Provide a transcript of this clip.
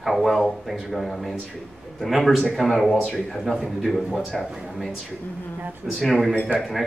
How well things are going on Main Street. The numbers that come out of Wall Street have nothing to do with what's happening on Main Street. The sooner we make that connection,